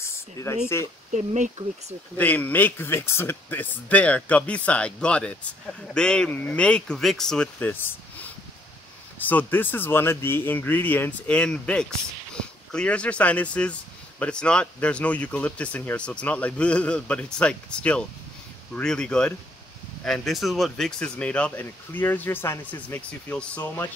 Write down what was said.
Did I say? They make Vicks with They make Vicks with this. There, kabisa, I got it. They make Vicks with this. So this is one of the ingredients in Vicks. Clears your sinuses, but it's not, there's no eucalyptus in here, so it's not like, but it's like still really good. And this is what Vicks is made of, and it clears your sinuses, makes you feel so much